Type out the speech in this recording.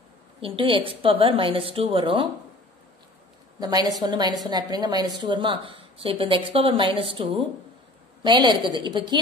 Into x power minus 2 வரும். இந்த -1 -1 add பண்ணுங்க, -2 வருமா? ஸோ இப்போ இந்த X power -2 மேலே இருக்குது. இப்போ கீழே.